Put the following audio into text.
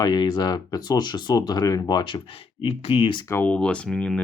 Я і за 500-600 гривень бачив. І Київська область мені не.